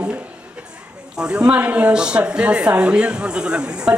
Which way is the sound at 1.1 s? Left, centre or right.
Centre.